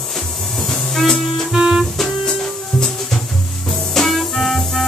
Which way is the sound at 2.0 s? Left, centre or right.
Centre.